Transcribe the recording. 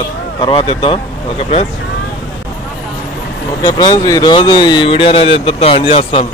తర్వాత ఇద్దాం. Okay friends, ఈరోజు ఈ వీడియో అనేది ఇంతటితో ఎండ్ చేస్తున్నాం.